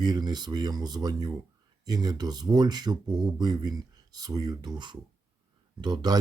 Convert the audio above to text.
Вірний своєму званню, і не дозволь, щоб погубив він свою душу. Додай.